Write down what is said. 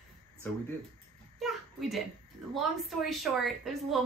So we did. Yeah, we did. Long story short, there's a little